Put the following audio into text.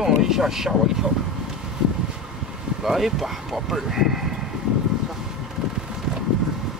动了一下，吓我一跳。来吧，宝贝儿。